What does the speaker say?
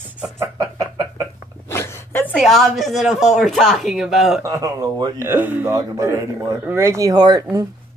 That's the opposite of what we're talking about. I don't know what you guys are talking about anymore. Ricky Horton.